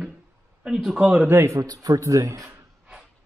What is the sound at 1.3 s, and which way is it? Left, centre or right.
Speech, right.